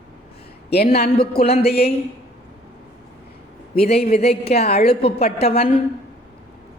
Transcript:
என் அன்பு குழந்தையை, விதை விதைக்க அலுப்புப்பட்டவன்.